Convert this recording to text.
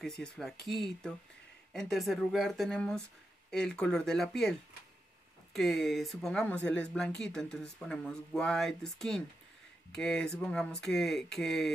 Que si es flaquito. En tercer lugar tenemos el color de la piel, que supongamos él es blanquito, entonces ponemos white skin, que supongamos que